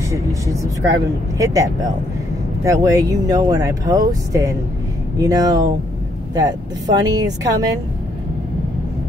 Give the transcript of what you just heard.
You should subscribe and hit that bell. That way you know when I post and you know that the funny is coming.